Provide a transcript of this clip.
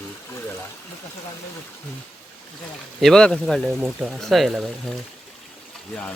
हे बघा कसं काढलंय मोठं असं यायला पाहिजे. हो.